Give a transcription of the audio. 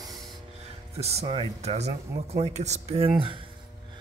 This side doesn't look like it's been.